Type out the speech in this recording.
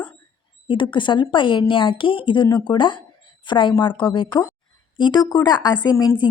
ಇದಕ್ಕೆ ಸ್ವಲ್ಪ ಎಣ್ಣೆ ಹಾಕಿ ಇದನ್ನು ಕೂಡ ಫ್ರೈ ಮಾಡ್ಕೋಬೇಕು. ಇದು ಕೂಡ ಹಸಿಮೆಣಸಿನ.